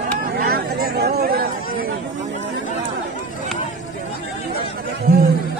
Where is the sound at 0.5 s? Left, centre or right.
Right.